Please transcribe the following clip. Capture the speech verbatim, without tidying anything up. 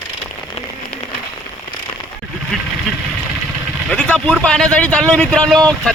नदीचा पूर पाहण्यासाठी चाललोय मित्रांनो.